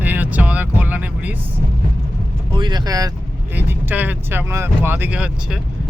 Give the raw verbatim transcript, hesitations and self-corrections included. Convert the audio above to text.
এই হচ্ছে আমাদের কল্যাণী ব্রিজ। ওই দেখা যাচ্ছে এই দিকটায় হচ্ছে আপনার বাঁ দিকে হচ্ছে।